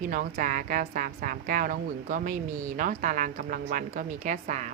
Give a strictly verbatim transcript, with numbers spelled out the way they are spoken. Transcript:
พี่น้องจ๋าเก้าสามสามเก้าน้องหวึงก็ไม่มีเนาะตารางกำลังวันก็มีแค่สาม